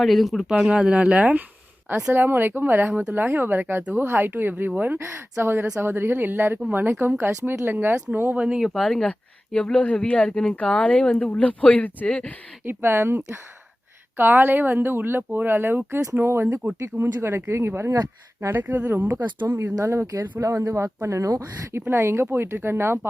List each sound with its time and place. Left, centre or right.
0.0 s speech: centre
0.4 s speech: centre
2.1 s speech: right
5.4 s speech: right
8.4 s speech: centre
8.7 s speech: centre
12.6 s speech: right
21.7 s speech: right